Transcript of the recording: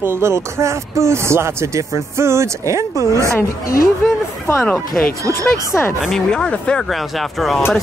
Little craft booths, lots of different foods and booze, and even funnel cakes, which makes sense. I mean, we are at a fairgrounds after all. But